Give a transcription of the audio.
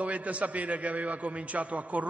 Dovete sapere che aveva cominciato a corrompere.